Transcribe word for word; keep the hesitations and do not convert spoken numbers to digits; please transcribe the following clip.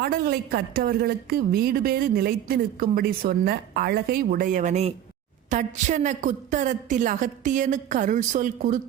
பாடல்களைக் கற்றவர்களுக்கு வீடுபேறு நிலைத்து நிற்கும்படி சொன்ன அழகை உடையவனே. தட்சண குத்தரத்தில் அகத்தியனுக்கு அருள்சொல் குரு.